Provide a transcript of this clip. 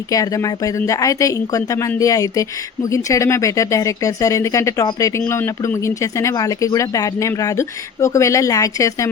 అర్థమైపోతుంది. అయితే ఇంకొంతమంది అయితే ముగించడమే better director sir, ఎందుకంటే టాప్ రేటింగ్లో ఉన్నప్పుడు ముగించేస్తేనే వాళ్ళకి కూడా బ్యాడ్ నేమ్ రాదు. ఒకవేళ ల్యాగ్ చేస్తే.